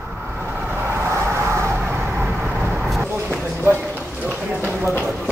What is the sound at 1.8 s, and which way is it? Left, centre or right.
Vehicle, right.